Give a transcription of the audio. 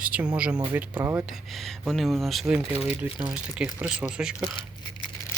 Можемо відправити. Вони у нас вимпіли йдуть на ось таких присосочках.